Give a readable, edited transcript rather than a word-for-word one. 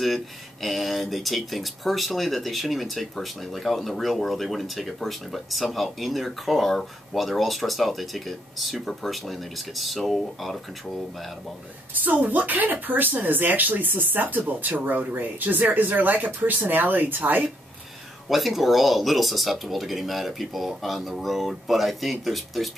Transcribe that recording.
It, and they take things personally that they shouldn't even take personally. Like out in the real world, they wouldn't take it personally, but somehow in their car, while they're all stressed out, they take it super personally and they just get so out of control, mad about it. So what kind of person is actually susceptible to road rage? Is there like a personality type? Well, I think we're all a little susceptible to getting mad at people on the road, but I think there's